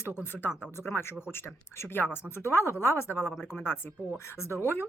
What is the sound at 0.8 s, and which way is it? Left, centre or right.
Speech, left.